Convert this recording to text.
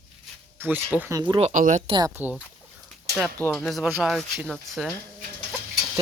Ось похмуро, але тепло. Тепло, незважаючи на це.